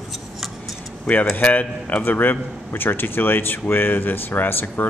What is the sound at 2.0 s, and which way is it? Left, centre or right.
Speech, left.